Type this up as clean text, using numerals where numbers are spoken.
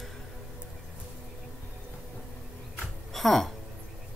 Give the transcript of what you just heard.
Huh.